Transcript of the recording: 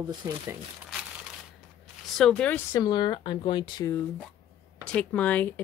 The same thing. So very similar, I'm going to take my